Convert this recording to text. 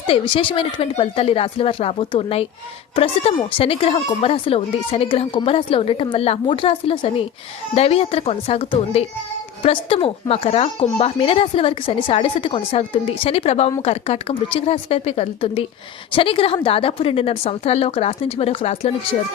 విశేషమైనటువంటి ఫలితాలు ఈ రాశుల వారు రాబోతూ ఉన్నాయి. ప్రస్తుతము శనిగ్రహం కుంభరాశిలో ఉంది. శనిగ్రహం కుంభరాశిలో ఉండటం వల్ల మూడు రాశుల్లో శని దైవయాత్ర కొనసాగుతూ ఉంది. ప్రస్తుతము మకర, కుంభ, మీనరాశుల వారికి శని సాడేసతి కొనసాగుతుంది. శని ప్రభావం కర్కాటకం, వృశ్చిక రాశి వారిపై కదులుతుంది. శనిగ్రహం దాదాపు 2.5 సంవత్సరాల్లో ఒక రాశి నుంచి మరొక రాశిలోనికి చేరుతుంది.